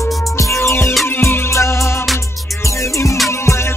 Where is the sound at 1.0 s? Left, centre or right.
Left.